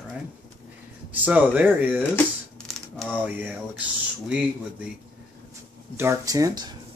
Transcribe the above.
Right? So there is, oh yeah, it looks sweet with the dark tint.